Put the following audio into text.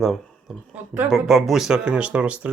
Да, там От тебе да. Бабуся, звісно, розстріляла.